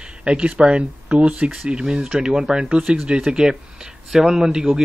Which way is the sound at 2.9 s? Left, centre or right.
Right.